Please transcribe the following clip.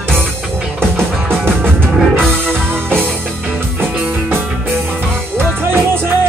もう一回やろうぜ。